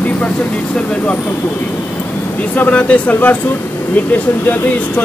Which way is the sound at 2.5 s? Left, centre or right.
Left.